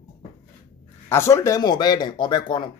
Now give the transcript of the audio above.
Asɔredan mu a ɔbɛyɛ dɛn? Ɔbɛkɔ no.